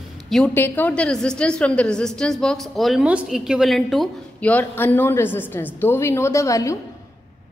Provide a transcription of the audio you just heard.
You take out the resistance from the resistance box almost equivalent to your unknown resistance. Though we know the value.